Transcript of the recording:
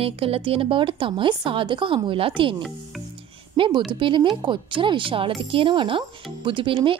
කරලා තියෙන බවට තමයි සාධක හමු වෙලා තියෙන්නේ. මේ බුදු පිළිමේ කොච්චර විශාලද කියනවා නම් බුදු පිළිමේ.